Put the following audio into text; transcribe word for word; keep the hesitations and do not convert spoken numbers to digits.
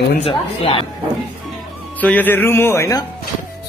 हुन्छ। सो यो चाहिँ रुम हो होइन।